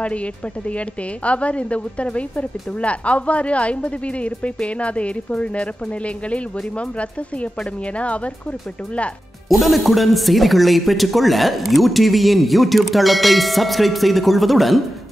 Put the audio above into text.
ஏற்பட்டதை அடுத்தே அவர் இந்த உத்தரவை பிறப்பித்துள்ளார். அவ்வாறு 50% இருப்பை பேணாத எரிபொருள் நிரப்பு நிலையங்களில் உரிமம் ரத்து செய்யப்படும் என அவர் குறிப்பிட்டுள்ளார். உடனுக்குடன் செய்திகளை பெற்றுக்கொள்ள யூடிவியின் யூடியூப் தளத்தை சப்ஸ்கிரைப் செய்து கொள்வதுடன்